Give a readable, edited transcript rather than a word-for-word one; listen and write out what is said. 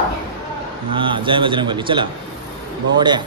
ହଁ, ଜୟ ବଜରଙ୍ଗବଲି। ଚଲ, ବଢ଼ିଆ।